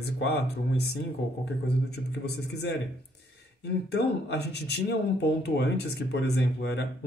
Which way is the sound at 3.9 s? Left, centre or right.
Left.